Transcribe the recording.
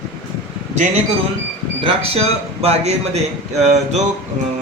जेणेकरून द्राक्ष बागेमध्ये जो